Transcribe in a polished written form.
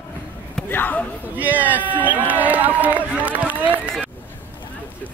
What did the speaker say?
Yes!